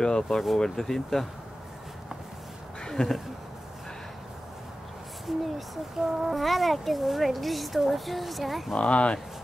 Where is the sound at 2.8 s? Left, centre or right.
Centre.